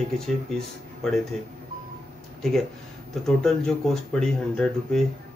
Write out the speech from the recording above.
के 6 पीस पड़े थे, ठीक है। तो टोटल जो कॉस्ट पड़ी 100 रुपये।